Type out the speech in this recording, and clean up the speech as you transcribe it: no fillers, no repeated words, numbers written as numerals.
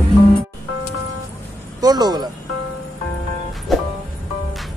ତୋର ଲୋକ ବୋଲା।